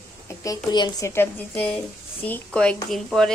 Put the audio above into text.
একটা aquarium set up দিতেছি কয়েকদিন পরে।